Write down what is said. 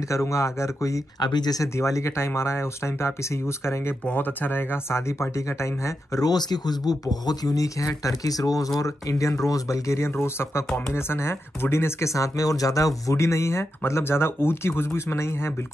करूंगा। अगर कोई अभी जैसे दिवाली के टाइम आ रहा है उस टाइम पे आप इसे यूज करेंगे बहुत अच्छा रहेगा। शादी पार्टी का टाइम है। रोज की खुशबू बहुत यूनिक है, टर्किश रोज और इंडियन रोज, बल्गेरियन रोज सबका कॉम्बिनेशन है वुडीनेस के साथ में, और ज्यादा वुडी नहीं है, मतलब ज्यादा ऊद की खुशबू इसमें नहीं है, बिल्कुल।